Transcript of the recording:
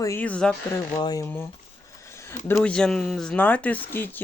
І закриваємо. Друзі, знаєте, скільки?